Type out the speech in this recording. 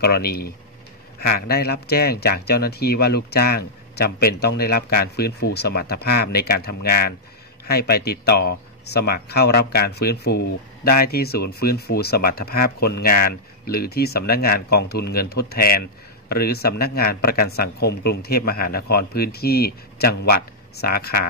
กรณี หากได้รับแจ้งจากเจ้าหน้าที่ว่าลูกจ้างจำเป็นต้องได้รับการฟื้นฟูสมรรถภาพในการทำงาน ให้ไปติดต่อสมัครเข้ารับการฟื้นฟูได้ที่ศูนย์ฟื้นฟูสมรรถภาพคนงาน หรือที่สำนักงานกองทุนเงินทดแทน หรือสำนักงานประกันสังคมกรุงเทพมหานครพื้นที่จังหวัดสาขา